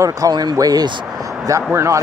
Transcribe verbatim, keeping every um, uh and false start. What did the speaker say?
Protocol in ways that were not.